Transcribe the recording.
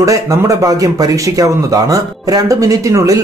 നമ്മുടെ ഭാഗ്യം പരീക്ഷിക്കാവുന്നതാണ്. 2 മിനിറ്റിനുള്ളിൽ.